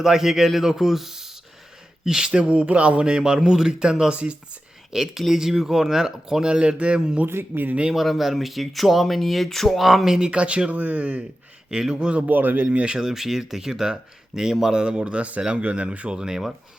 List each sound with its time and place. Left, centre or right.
0.0 s speech: centre
2.0 s a man's voice: centre
4.1 s speech: right
4.9 s speech: centre
7.3 s speech: right
7.9 s speech: centre
10.2 s speech: right
11.7 s a man's voice: centre
12.3 s speech: right
12.6 s speech: right
13.0 s a man's voice: centre